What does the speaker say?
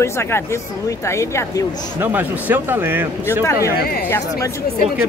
Eu agradeço muito a ele e a Deus. Não, mas o seu talento, Meu talento, que é acima de tudo. Porque